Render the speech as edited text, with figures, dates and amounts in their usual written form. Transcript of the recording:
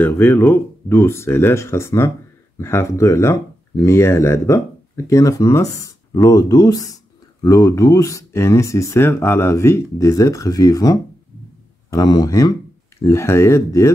L'eau douce. علاش خاصنا نحافظوا على المياه العذبة؟ كاينه في النص: l'eau douce est nécessaire à la vie des êtres vivants. راه مهم للحياة ديال.